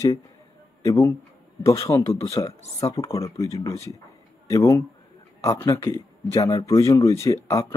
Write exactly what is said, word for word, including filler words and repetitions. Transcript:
এবং দশা অন্তর্দশা সাপোর্ট করার প্রয়োজন রয়েছে এবং আপনাকে জানার প্রয়োজন রয়েছে আপনার।